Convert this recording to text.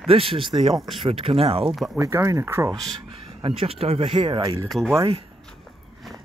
This is the Oxford Canal, but we're going across, and just over here a little way.